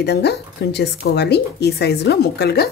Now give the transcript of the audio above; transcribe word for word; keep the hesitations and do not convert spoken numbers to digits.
విధంగా తుంచేసుకోవాలి. ఈ సైజులో ముక్కలుగా.